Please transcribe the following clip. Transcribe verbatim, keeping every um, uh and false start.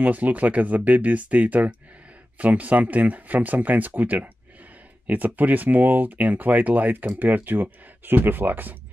Almost looks like a baby stator from something, from some kind of scooter. It's a pretty small and quite light compared to Superflux.